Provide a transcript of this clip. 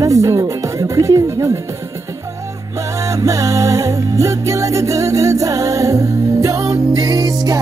番号64。 My mind, looking like a good, good time. Don't disguise.